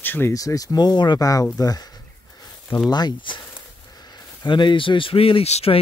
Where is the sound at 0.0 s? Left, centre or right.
Left.